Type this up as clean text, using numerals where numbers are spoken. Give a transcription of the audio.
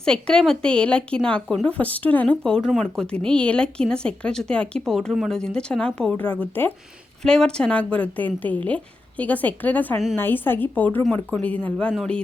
ಸಕ್ಕರೆ ಮತ್ತು ಏಲಕ್ಕಿನ ಹಾಕ್ಕೊಂಡು ಫಸ್ಟು ನಾನು ಪೌಡ್ರು ಮಾಡ್ಕೋತೀನಿ. ಏಲಕ್ಕಿನ ಸಕ್ಕರೆ ಜೊತೆ ಹಾಕಿ ಪೌಡ್ರು ಮಾಡೋದ್ರಿಂದ ಚೆನ್ನಾಗಿ ಪೌಡ್ರ್ ಆಗುತ್ತೆ, ಫ್ಲೇವರ್ ಚೆನ್ನಾಗಿ ಬರುತ್ತೆ ಅಂತ ಹೇಳಿ. ಈಗ ಸಕ್ಕರೆನ ಸಣ್ಣ ನೈಸಾಗಿ ಪೌಡ್ರು ಮಾಡ್ಕೊಂಡಿದ್ದೀನಲ್ವ ನೋಡಿ.